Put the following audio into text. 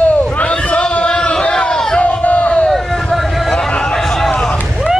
Drum solo.